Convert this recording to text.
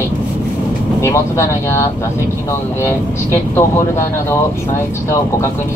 荷物棚や座席の上、チケットホルダーなど今一度ご確認。